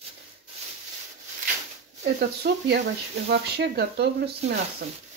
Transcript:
Этот суп я вообще готовлю с мясом.